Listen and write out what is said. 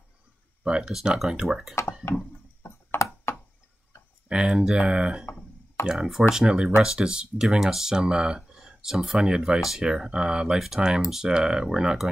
But it's not going to work. And yeah, unfortunately, Rust is giving us some funny advice here. Lifetimes, we're not going